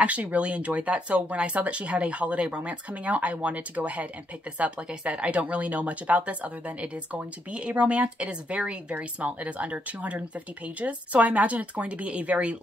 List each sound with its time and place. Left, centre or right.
0.0 s speech: right